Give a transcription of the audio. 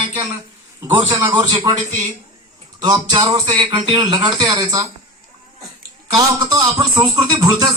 गोर सेना गोर शिकवाडीती तो आप 4 वर्ष कंटिन्यू लगाडते आरेचा। का कतो आपण संस्कृती भूलते।